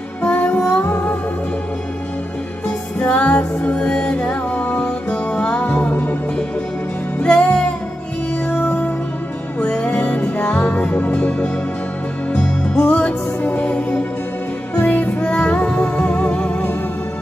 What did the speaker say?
By one, the stars would all go out. Then you and I would simply fly.